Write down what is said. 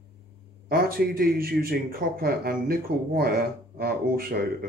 RTDs using copper and nickel wire are also